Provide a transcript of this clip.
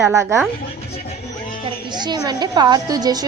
అలాగా. ఇక్కడ కిస్ చేయమంటే పార్థు జషు.